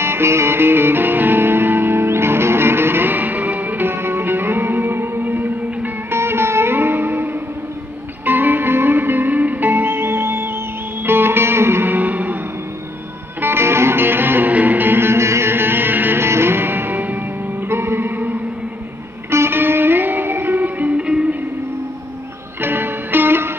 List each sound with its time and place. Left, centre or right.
0.0 s music: right
6.1 s music: right
8.3 s music: right
11.9 s music: right
13.4 s music: right
14.5 s music: right
15.5 s music: right
16.2 s music: right
17.6 s music: right
19.3 s music: right
21.0 s music: centre
22.6 s music: right